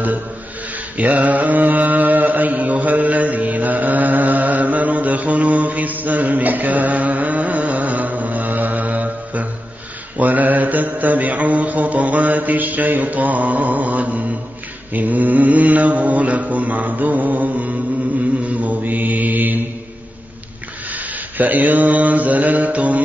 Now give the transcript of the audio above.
يا أيها الذين آمنوا ادخلوا في السلم كافة ولا تتبعوا خطوات الشيطان إنه لكم عدو مبين. فإن زللتم.